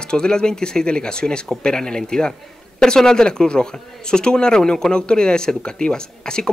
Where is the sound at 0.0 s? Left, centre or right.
Centre.